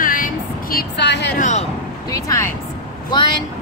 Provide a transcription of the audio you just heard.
Times, keep Zahed home. 3 times. 1,